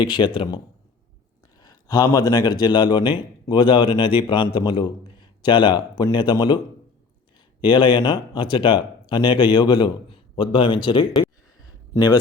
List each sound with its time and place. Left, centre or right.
0.0 s speech: centre
7.6 s speech: centre